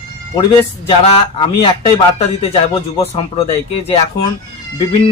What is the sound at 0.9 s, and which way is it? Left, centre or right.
Speech, left.